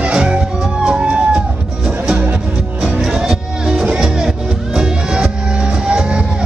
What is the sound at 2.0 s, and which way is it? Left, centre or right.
Music, right.